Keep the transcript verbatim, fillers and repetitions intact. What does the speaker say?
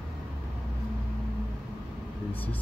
Et ici,